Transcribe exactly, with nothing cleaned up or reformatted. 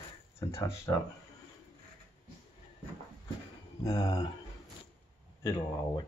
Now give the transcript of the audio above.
It's been touched up. Uh, it'll all look